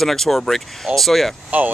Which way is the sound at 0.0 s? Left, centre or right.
Centre.